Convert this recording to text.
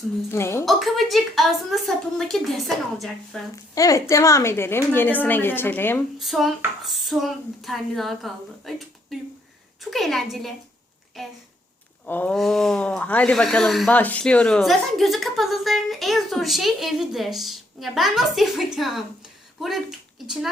Ne? O kıvırcık aslında sapındaki desen olacaktı. Evet, devam edelim. Yenisine Hemen devam edelim. geçelim. Son bir tane daha kaldı. Ay, çok mutluyum. Çok eğlenceli. Ev. Oo, hadi bakalım başlıyoruz. Zaten gözü kapalıların en zor şeyi evidir. Ya ben nasıl yapacağım? Burada içinden